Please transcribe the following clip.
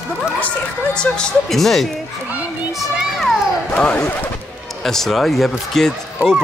Normaal is die echt nooit zo'n snoepjes. Nee. Chips of lollies. Ah, Esra, je hebt het verkeerd open.